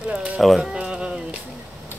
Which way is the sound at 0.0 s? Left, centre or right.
Centre.